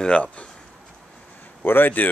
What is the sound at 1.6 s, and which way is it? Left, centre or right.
Speech, left.